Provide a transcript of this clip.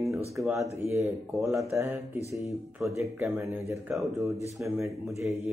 उसके बाद ये कॉल आता है किसी प्रोजेक्ट का मैनेजर का, जो जिसमें मुझे ये।